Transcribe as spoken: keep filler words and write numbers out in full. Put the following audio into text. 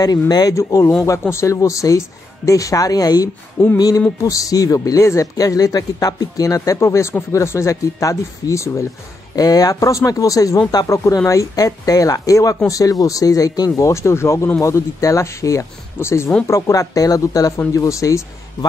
Médio ou longo, aconselho vocês deixarem aí o mínimo possível, beleza? É porque as letras aqui tá pequena, até pra ver as configurações aqui tá difícil, velho. É, a próxima que vocês vão tá procurando aí é tela. Eu aconselho vocês aí, quem gosta, eu jogo no modo de tela cheia. Vocês vão procurar a tela do telefone de vocês, vai